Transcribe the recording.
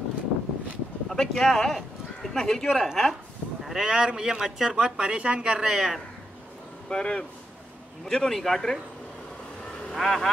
अबे क्या है, इतना हिल क्यों रहा है, हैं? अरे यार ये मच्छर बहुत परेशान कर रहे हैं यार। पर मुझे तो नहीं काट रहे। हाँ।